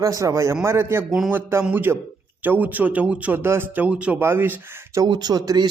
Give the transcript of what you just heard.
બગસરા ભાઈ, અમારે ત્યાં ગુણવત્તા મુજબ 1400, 1410, 1422, 1430.